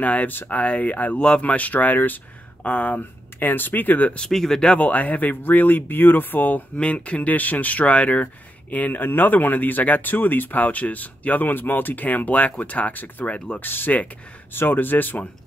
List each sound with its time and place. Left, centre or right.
0.0 s speech: left
4.3 s speech: centre
4.7 s speech: left
6.8 s speech: left
13.6 s speech: left